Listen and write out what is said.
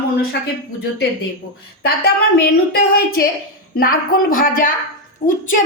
মনসাকে পুজোতে দেব। তাতে আমার মেনুতে হয়েছে নারকোল ভাজা, উচ্ছে।